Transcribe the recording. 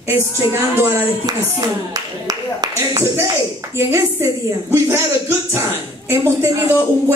Es llegando a la destinación. And today, Y en este día we've had a good time. Hemos tenido un buen